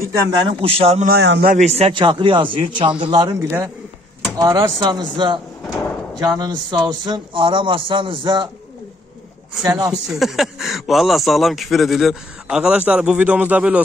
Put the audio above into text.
Cidden benim kuşlarımın ayağında Veysel Çakır yazıyor. Çandırların bile. Ararsanız da canınız sağ olsun. Aramazsanız da selam söylüyorum. Vallahi sağlam küfür ediliyor. Arkadaşlar bu videomuzda böyle olsun.